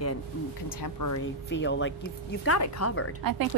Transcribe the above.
And contemporary feel. Like you've got it covered. I think